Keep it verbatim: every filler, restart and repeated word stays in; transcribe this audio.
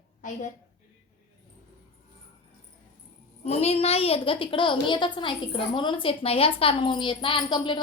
आई कर. मग मी नाही येत ग तिकडं, मी येतच नाही तिकडं, म्हणूनच येत नाही. ह्याच कारणामुळे मी येत नाही. आणि कंप्लीट.